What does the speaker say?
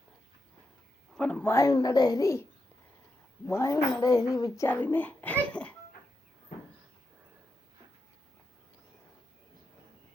પણ બાયું નડે હરી, બાયું નડે હરી વિચારીને.